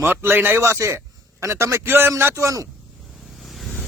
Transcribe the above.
મત લઈને આવ્યા છે અને તમે કયો એમ નાચવાનું?